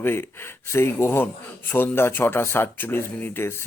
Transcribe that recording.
সেই গ্রহণ সন্ধ্যা 6টা 47 মিনিটে।